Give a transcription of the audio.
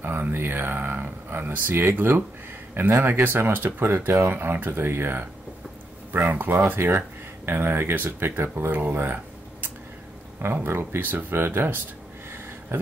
On the CA glue, and then I guess I must have put it down onto the brown cloth here, and I guess it picked up a little piece of dust. I